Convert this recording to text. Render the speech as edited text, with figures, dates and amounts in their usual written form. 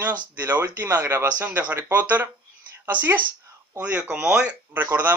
De la última grabación de Harry Potter. Así es, un día como hoy recordamos.